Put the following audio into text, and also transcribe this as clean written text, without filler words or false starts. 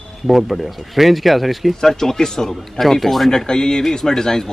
बहुत बढ़िया sir. Range क्या है सर इसकी? सर 3400 रुपये, 3400 का ये भी, इसमें डिजाइन।